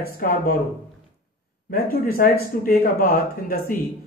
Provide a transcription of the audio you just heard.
Scarboro. Matthew decides to take a bath in the sea